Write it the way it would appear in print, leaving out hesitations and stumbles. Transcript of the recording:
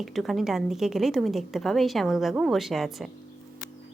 একটুখানি ডান দিকে গেলেই তুমি দেখতে পাবে এই শ্যামল কাকু বসে আছে।